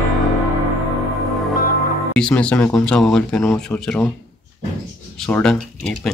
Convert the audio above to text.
इसमें से मैं कौन सा गॉगल पहनूँ सोच रहा हूँ। सोडा ये पहन।